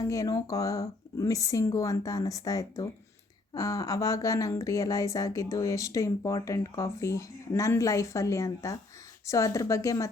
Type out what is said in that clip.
ಏನೋ ಮಿಸ್ಸಿಂಗು ಅಂತ ಅನ್ನಿಸ್ತಾ ಇತ್ತು. ಆವಾಗ ನಂಗೆ ರಿಯಲೈಸ್ ಆಗಿದ್ದು ಎಷ್ಟು ಇಂಪಾರ್ಟೆಂಟ್ ಕಾಫಿ ನನ್ನ ಲೈಫಲ್ಲಿ ಅಂತ. ಸೊ ಅದ್ರ ಬಗ್ಗೆ.